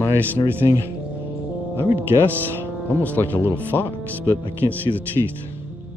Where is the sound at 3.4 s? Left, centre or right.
Right.